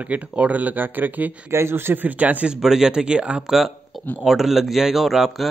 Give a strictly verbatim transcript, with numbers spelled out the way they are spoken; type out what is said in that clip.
Market order लगा के रखिए गाइस, उससे फिर चांसेस बढ़ जाते हैं कि आपका ऑर्डर लग जाएगा और आपका।